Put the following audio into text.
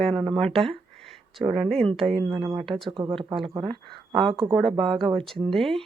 అనమాట. చూడండి ఇంత అయిందనమాట చుక్కకూర పాలకూర. ఆకు కూడా బాగా వచ్చింది.